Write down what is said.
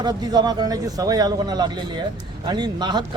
रद्दी जमा करण्याची सवय या लोकांना लागलेली आहे आणि नाहक.